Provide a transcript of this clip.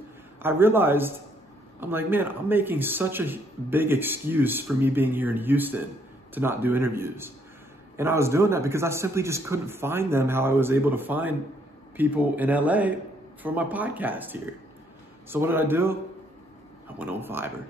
I realized, I'm like, man, I'm making such a big excuse for me being here in Houston to not do interviews. And I was doing that because I simply just couldn't find them how I was able to find people in LA for my podcast here. So what did I do? I went on Fiverr.